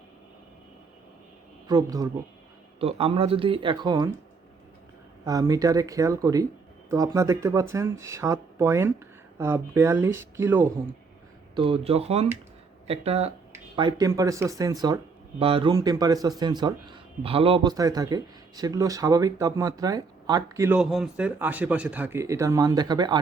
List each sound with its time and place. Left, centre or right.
1.6 s speech: centre
5.2 s speech: centre
11.5 s speech: right